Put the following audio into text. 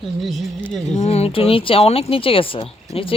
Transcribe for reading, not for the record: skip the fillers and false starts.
নিচের দিকে গেছে। একটু নিচে, অনেক নিচে গেছে, নিচে।